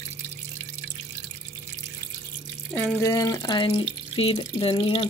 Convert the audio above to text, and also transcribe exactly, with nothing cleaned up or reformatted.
And then I feed the neon.